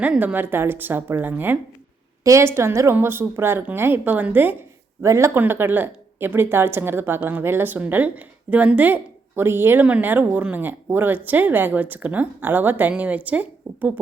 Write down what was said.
இந்த மாதிரி தாளித்து சாப்பிட்லாங்க. டேஸ்ட் வந்து ரொம்ப சூப்பராக இருக்குங்க. இப்போ வந்து வெள்ளை கொண்டக்கடலை எப்படி தாளிச்சங்கிறது பார்க்கலாங்க. வெள்ளை சுண்டல் இது வந்து ஒரு 7 மணி நேரம் ஊறணுங்க. ஊற வச்சு வேக வச்சுக்கணும். அளவாக தண்ணி வச்சு உப்பு.